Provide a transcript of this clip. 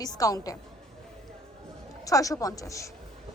ডিসকাউন্টে 650।